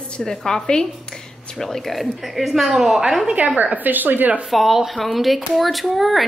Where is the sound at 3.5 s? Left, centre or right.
Right.